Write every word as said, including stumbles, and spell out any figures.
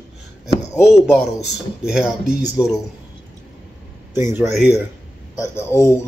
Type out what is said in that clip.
And the old bottles, they have these little things right here, like the old.